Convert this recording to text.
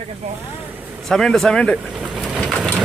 സമയമുണ്ട് സമയമുണ്ട്.